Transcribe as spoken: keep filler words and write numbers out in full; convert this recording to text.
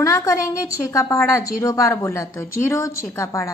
गुणा करेंगे, छः का पहाड़ा जीरो बार बोला तो जीरो, छः का पहाड़ा।